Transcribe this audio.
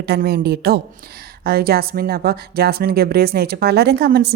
കിട്ടാൻ വേണ്ടിയിട്ടോ. അത് ജാസ്മിൻ, അപ്പോൾ ജാസ്മിൻ ഗബ്രിയെ സ്നേഹിച്ചു. പലരും കമൻസ്.